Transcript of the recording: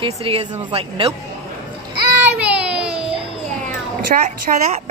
Quesadillas and was like, nope. Try that.